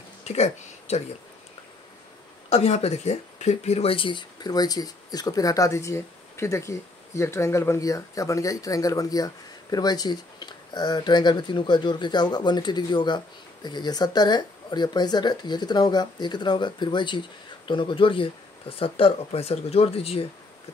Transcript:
ठीक है। चलिए अब यहाँ पे देखिए फिर वही चीज़, फिर वही चीज़, इसको फिर हटा दीजिए। फिर देखिए ये ट्रायंगल बन गया, क्या बन गया, ये ट्रायंगल बन गया। फिर वही चीज़, ट्रायंगल में तीनों का जोड़ के क्या होगा, 180 डिग्री होगा। देखिए ये 70 है और ये 65 है, तो ये कितना होगा, ये कितना होगा। फिर वही चीज़ दोनों को जोड़िए तो 70 और 65 को जोड़ दीजिए।